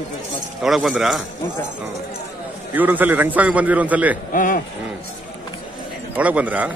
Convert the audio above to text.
ತಗೊಳಕ್ ಬಂದ್ರಾ? ಇವ್ರೊಂದ್ಸಲಿ ರಂಗಸ್ವಾಮಿ ಬಂದಿರು ಒಂದ್ಸಲಿ. ತಗೊಳಕ್ ಬಂದ್ರಾ?